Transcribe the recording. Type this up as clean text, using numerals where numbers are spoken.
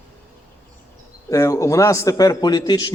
У нас тепер політичні.